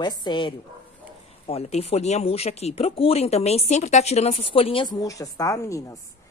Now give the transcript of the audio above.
É sério. Olha, tem folhinha murcha aqui. Procurem também, sempre tá tirando essas folhinhas murchas, tá, meninas?